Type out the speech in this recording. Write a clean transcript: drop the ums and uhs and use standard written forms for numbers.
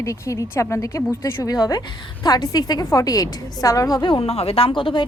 দেখিয়ে দিচ্ছি আপনাদেরকে, বুঝতে সুবিধা হবে। 36 থেকে 48, সালোয়ার হবে, ওড়না হবে। দাম কত ভাই?